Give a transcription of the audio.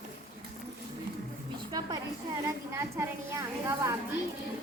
ವಿಶ್ವ ಪರಿಸರ ದಿನಾಚರಣೆಯ ಅಂಗವಾಗಿ.